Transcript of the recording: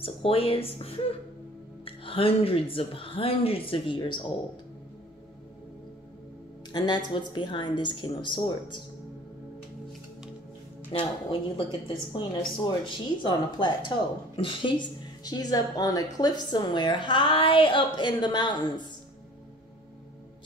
Sequoias, hundreds of hundreds of years old. And that's what's behind this King of Swords. Now, when you look at this Queen of Swords, she's on a plateau. She's up on a cliff somewhere, high up in the mountains.